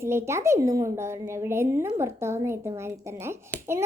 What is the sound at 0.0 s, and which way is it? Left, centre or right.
A woman's voice, centre.